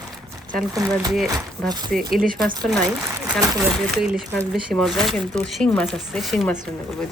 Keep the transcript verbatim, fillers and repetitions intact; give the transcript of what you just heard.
চাল কুমড়া দিয়ে ভাবছি, ইলিশ মাছ তো নাই, চাল কুমড়া দিয়ে তো ইলিশ মাছ বেশি মজা, কিন্তু শিং মাছ আছে, শিং মাছ রান্না করবো।